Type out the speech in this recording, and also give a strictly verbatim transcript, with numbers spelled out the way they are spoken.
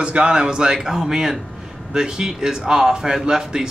Was gone, I was like, oh man, the heat is off. I had left these.